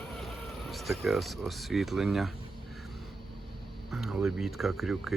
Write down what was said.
Ось таке освітлення. Лебідка, крюки.